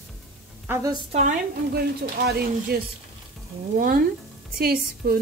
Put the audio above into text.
At this time, I'm going to add in just 1 teaspoon.